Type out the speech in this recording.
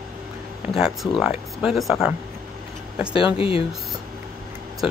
And got 2 likes, but it's okay. They still gonna get used.